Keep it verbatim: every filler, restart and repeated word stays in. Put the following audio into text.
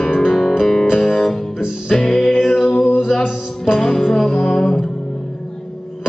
The sails are spun from our